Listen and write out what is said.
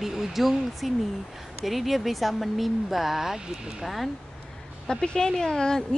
Di ujung sini. Jadi dia bisa menimba gitu kan. Tapi kayaknya dia.